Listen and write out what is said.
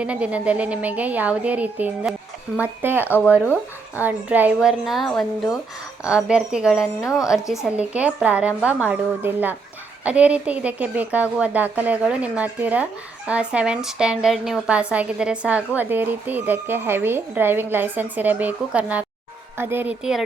ದಿನದಲ್ಲಿ ನಿಮಗೆ ಯಾವುದೇ ರೀತಿಯಿಂದ ಮತ್ತೆ ಅವರು ಡ್ರೈವರ್ನ ಒಂದು ಅಭ್ಯರ್ಥಿಗಳನ್ನು ಅರ್ಜಿ ಸಲ್ಲಿಕೆ ಪ್ರಾರಂಭ ಮಾಡುವುದಿಲ್ಲ. ಅದೇ ರೀತಿ ಇದಕ್ಕೆ ಬೇಕಾಗುವ ದಾಖಲೆಗಳು, ನಿಮ್ಮ ಹತ್ತಿರ ಸೆವೆಂತ್ ಸ್ಟ್ಯಾಂಡರ್ಡ್ ನೀವು ಪಾಸಾಗಿದ್ದರೆ ಸಾಕು. ಅದೇ ರೀತಿ ಇದಕ್ಕೆ heavy driving licence ಇರಬೇಕು ಕರ್ನಾಟಕ. ಅದೇ ರೀತಿ.